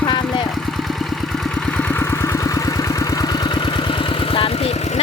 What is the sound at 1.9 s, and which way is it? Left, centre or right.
Vehicle, left.